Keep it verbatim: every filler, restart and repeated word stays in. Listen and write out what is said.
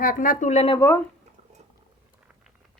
ঢাকনা তুলে নেব।